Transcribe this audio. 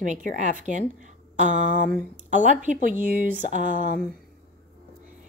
To make your Afghan. A lot of people use